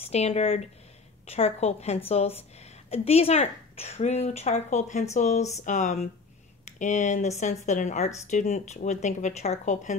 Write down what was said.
Standard charcoal pencils. These aren't true charcoal pencils in the sense that an art student would think of a charcoal pencil.